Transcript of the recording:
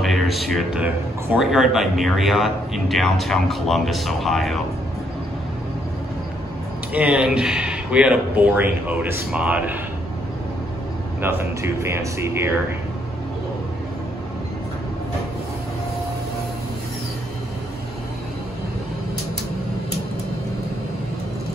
Elevators here at the Courtyard by Marriott in downtown Columbus, Ohio. And we had a boring Otis mod. Nothing too fancy here.